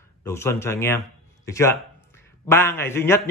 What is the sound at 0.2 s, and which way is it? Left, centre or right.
A man's voice, centre.